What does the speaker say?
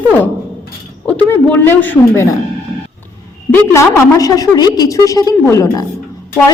ও তুমি বললেও শুনবে না। দেখলাম আমার শাশুড়ি কিছুই সেদিন বলল না। পরে।